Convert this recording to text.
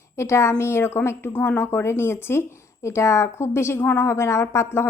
এটা আমি এরকম একটু ঘন করে নিয়েছি। এটা খুব বেশি ঘন হবে না, আবার পাতলা।